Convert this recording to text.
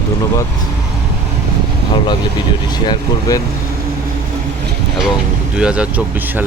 ধন্যবাদ। ভালো লাগলে ভিডিওটি শেয়ার করবেন এবং 2024 সালে।